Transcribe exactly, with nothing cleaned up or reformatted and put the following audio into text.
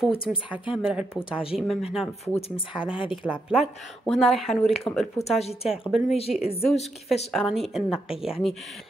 فوت مسحه كامل على ال potager، même هنا فوت مسحه على هذيك la plaque. وهنا رايحة نوريكم ال potager تاعي قبل ما يجي الزوج كيفاش راني نقي يعني.